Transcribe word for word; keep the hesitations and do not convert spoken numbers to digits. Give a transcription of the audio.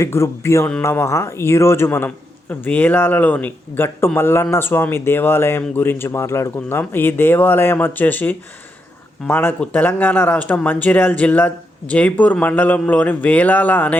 గురుభ్యో నమః. ఈరోజు మనం వేలాలలోని గట్టు మల్లన్న స్వామి దేవాలయం గురించి మాట్లాడుకుందాం. ఈ దేవాలయం వచ్చేసి మనకు తెలంగాణ రాష్ట్రం మంచిర్యాల జిల్లా జైపూర్ మండలంలోని వేలాల అనే.